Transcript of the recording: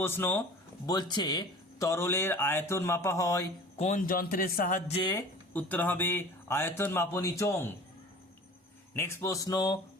প্রশ্ন বলছে, তরলের আয়তন মাপা হয় কোন যন্ত্রের সাহায্যে? উত্তর হবে আয়তন মাপনী চোঙ। নেক্সট প্রশ্ন।